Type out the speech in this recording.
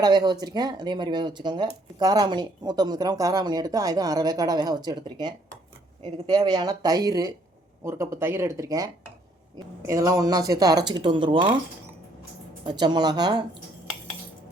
வேக வச்சுருக்கேன், அதே மாதிரி வேக வச்சுக்கோங்க. காராமணி 150 கிராம் காராமணி எடுத்து இதுவும் அரை வேக்காடாக வேக வச்சு எடுத்திருக்கேன். இதுக்கு தேவையான தயிர் ஒரு கப்பு தயிர் எடுத்திருக்கேன். இதெல்லாம் ஒன்றா சேர்த்து அரைச்சிக்கிட்டு வந்துடுவோம். பச்சை மிளகா.